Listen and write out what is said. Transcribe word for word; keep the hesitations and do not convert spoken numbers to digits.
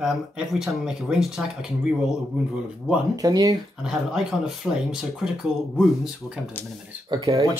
Um, every time I make a ranged attack, I can reroll a wound roll of one. Can you? And I have an icon of flame, so critical wounds will come to them in a minute. Okay. Watch.